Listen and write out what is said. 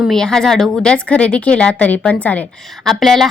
तुम्ही हा झाडू उद्याच खरेदी केला तरी पण चालेल. आपल्याला.